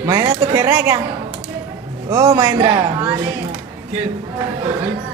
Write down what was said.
महेंद्र, तो खेल रहा है क्या? ओ महेंद्रा.